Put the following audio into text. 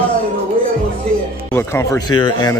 The comforts here and